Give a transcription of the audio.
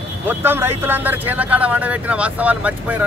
మొత్తం రైతులందరూ చేలకాడ వండబెట్టిన వాస్తవాలు మర్చిపోయారు.